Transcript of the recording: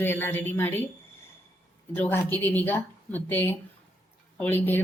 ಎಲ್ಲ ರೆಡಿ ಮಾಡಿ ಇದ್ರೊಳಗೆ ಹಾಕಿದ್ದೀನಿ ಈಗ. ಮತ್ತು ಅವಳಿಗೆ ಬೇರೆ.